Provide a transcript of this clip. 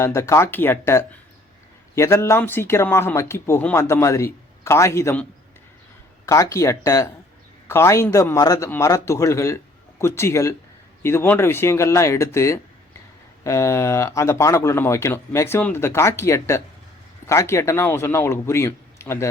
அந்த காக்கி அட்டை, எதெல்லாம் சீக்கிரமாக மக்கி போகும் அந்த மாதிரி காகிதம், காக்கி அட்டை, காய்ந்த மரத்துகள்கள், குச்சிகள், இது போன்ற விஷயங்கள்லாம் எடுத்து அந்த பானைக்குள்ளே நம்ம வைக்கணும். மேக்ஸிமம் இந்த காக்கி அட்டைன்னா அவங்க சொன்னால் உங்களுக்கு புரியும். அந்த